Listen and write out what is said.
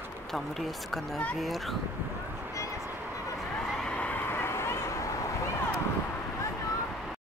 Там резко наверх.